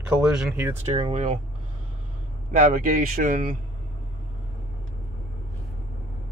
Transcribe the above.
Collision, heated steering wheel, navigation.